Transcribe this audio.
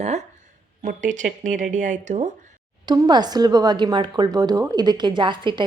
ಮೊಟ್ಟೆ ಚಟ್ನಿ ರೆಡಿ ಆಯಿತು. ತುಂಬ ಸುಲಭವಾಗಿ ಮಾಡ್ಕೊಳ್ಬೋದು. ಇದಕ್ಕೆ ಜಾಸ್ತಿ ಟೈಮ್.